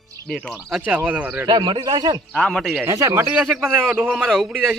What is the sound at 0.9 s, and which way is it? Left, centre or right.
Speech, centre.